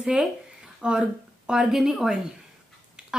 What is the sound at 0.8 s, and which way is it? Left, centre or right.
Speech, centre.